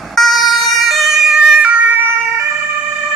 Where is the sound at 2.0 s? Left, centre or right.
Right.